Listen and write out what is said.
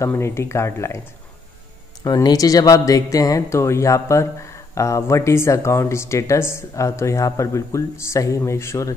Community guidelines. और नीचे जब आप देखते हैं तो यहाँ पर what is account status, तो यहाँ पर बिल्कुल सही मेक श्योर।